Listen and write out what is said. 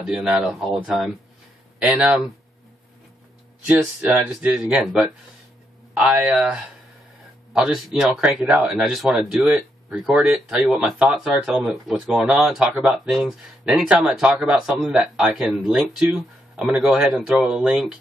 Doing that all the time. And I just did it again, but I'll just, you know, crank it out, and I just want to do it, record it, tell you what my thoughts are, tell them what's going on, talk about things. And anytime I talk about something that I can link to, I'm going to go ahead and throw a link.